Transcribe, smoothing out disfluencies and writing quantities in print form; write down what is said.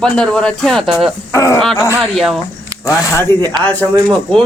15 વર્ષ થયા હતા, આંટો મારી આવો. વાત સાચી છે. આ સમયમાં કોણ?